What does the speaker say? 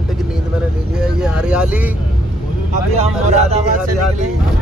की नींद मैंने ले ली है। ये हरियाली, अभी हम मुरादाबाद से हरियाली।